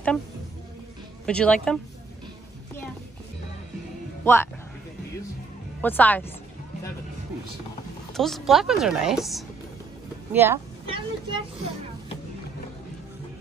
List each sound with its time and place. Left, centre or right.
1.2 s a woman's voice: centre
4.2 s speech: centre
5.8 s a woman's voice: centre
8.1 s a woman's voice: centre